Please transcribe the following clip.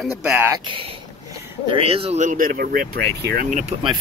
In the back, there is a little bit of a rip right here. I'm going to put my